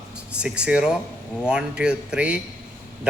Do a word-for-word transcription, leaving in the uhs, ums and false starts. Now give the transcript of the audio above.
Six zero one two three.